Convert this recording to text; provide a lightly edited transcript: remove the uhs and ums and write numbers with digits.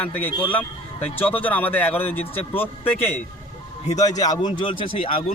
থেকে করলাম। তাই যতজন আমাদের 11 জন জিতেছে, প্রত্যেকে হৃদয় যে আগুন জ্বলছে সেই আগুন।